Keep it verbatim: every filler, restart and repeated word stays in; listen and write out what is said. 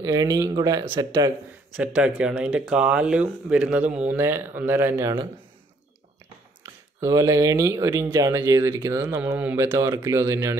ഏണിയും കൂടെ സെറ്റാ സെറ്റാക്കിയാണ്. അതിന്റെ കാലും വരുന്നത് മൂന്ന് ഒന്നര തന്നെയാണ്. അതുപോലെ ഏണി ഒരു ഇഞ്ചാണ് ചെയ്തിരിക്കുന്നത്. നമ്മൾ മുമ്പത്തെ വർക്കിലും അത് തന്നെയാണ്.